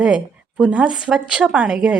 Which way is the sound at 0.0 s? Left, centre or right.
Centre.